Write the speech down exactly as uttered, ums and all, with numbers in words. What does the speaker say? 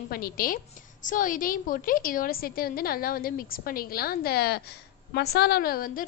பண்ணிட்டேன். ஸோ இதையும் போட்டு இதோட சேர்த்து வந்து நல்லா வந்து மிக்ஸ் பண்ணிக்கலாம். அந்த மசாலாவில் வந்து.